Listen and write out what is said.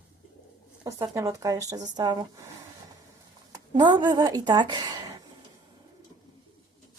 Ostatnia lotka jeszcze została mu. No, bywa i tak.